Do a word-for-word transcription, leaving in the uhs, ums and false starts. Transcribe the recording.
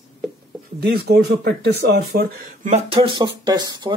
These codes of practice are for methods of tests for.